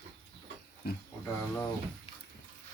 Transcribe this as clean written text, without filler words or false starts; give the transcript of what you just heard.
ওটা হলো।